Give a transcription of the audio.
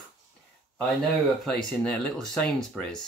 I know a place in there, Little Sainsbury's.